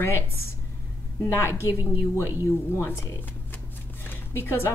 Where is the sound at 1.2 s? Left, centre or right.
Left.